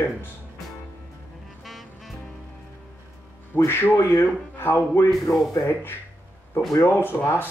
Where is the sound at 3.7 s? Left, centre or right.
Left.